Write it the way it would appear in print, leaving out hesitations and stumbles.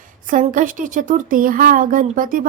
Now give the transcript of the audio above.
संकष्टी चतुर्थी हा गणपती.